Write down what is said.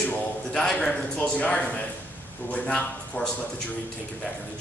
The diagram in the closing argument, but would not, of course, let the jury take it back in the